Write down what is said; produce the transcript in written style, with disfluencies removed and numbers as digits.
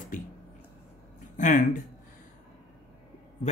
T. And